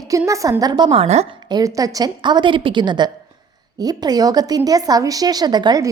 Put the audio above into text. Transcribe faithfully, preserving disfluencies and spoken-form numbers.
ക്കുന്ന സന്ദർഭമാണ് എഴുത്തച്ഛൻ അവതരിപ്പിക്കുന്നത്. ഈ പ്രയോഗത്തിന്റെ സവിശേഷതകൾ.